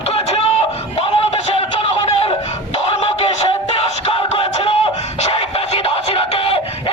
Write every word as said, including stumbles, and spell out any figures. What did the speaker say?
করেছিল, বাংলাদেশের জনগণের ধর্মকে সে তিরস্কার করেছিল, সেই ফ্যাসিস্ট হাসিনাকে।